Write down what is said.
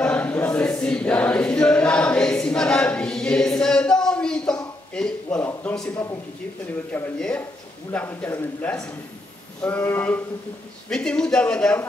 C'est si bien, les filles de l'armée si mal habillées, c'est dans 8 ans. Et voilà, donc c'est pas compliqué, prenez votre cavalière, vous la remettez à la même place. Mettez-vous dav-ha-dav.